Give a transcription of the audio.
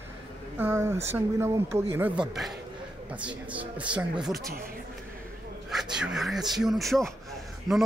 Ah, sanguinavo un pochino e vabbè, pazienza, il sangue fortifica. Oddio mio ragazzi, io non ho.